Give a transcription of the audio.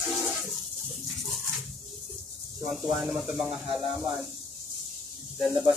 Tuwan-tuwa naman itong mga halaman. Lalabas.